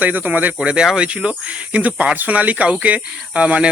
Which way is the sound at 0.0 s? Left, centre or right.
Right.